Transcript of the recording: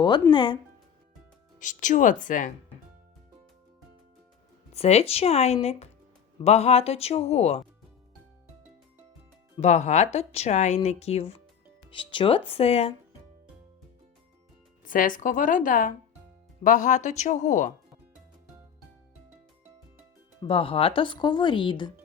Одне. Що це? Це чайник. Багато чого? Багато чайників. Що це? Це сковорода. Багато чого? Багато сковорід.